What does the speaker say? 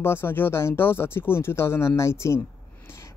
Obasanjo that endorsed Atiku in 2019.